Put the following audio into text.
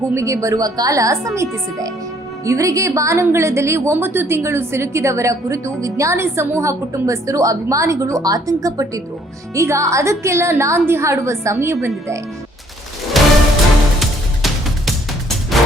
ಭೂಮಿಗೆ ಬರುವ ಕಾಲ ಸಮೀಪಿಸಿದೆ. ಇವರಿಗೆ ಬಾನಂಗಳದಲ್ಲಿ 9 ತಿಂಗಳು ಸಿಲುಕಿದವರ ಕುರಿತು ವಿಜ್ಞಾನಿ ಸಮೂಹ, ಕುಟುಂಬಸ್ಥರು, ಅಭಿಮಾನಿಗಳು ಆತಂಕಪಟ್ಟಿದ್ರು. ಈಗ ಅದಕ್ಕೆಲ್ಲ ನಾಂದಿ ಹಾಡುವ ಸಮಯ ಬಂದಿದೆ.